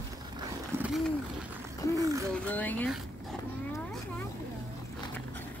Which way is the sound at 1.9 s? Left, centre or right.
Centre.